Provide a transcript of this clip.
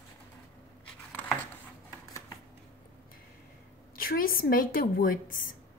Trees make the woods.